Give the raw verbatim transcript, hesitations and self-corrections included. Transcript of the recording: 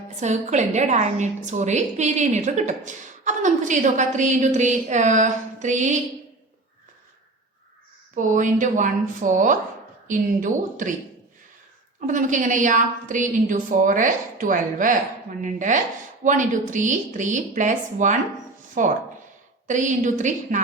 സർക്കിളിന്റെ diameter sorry perimeter കിട്ടും. അപ്പം നമുക്ക് ചെയ്ത് നോക്കാം. Three into three three point one four into three. അപ്പം നമുക്ക് എങ്ങനെ ചെയ്യാം? Three into four twelve, one ഉണ്ട്. One into three three plus one four, three into three.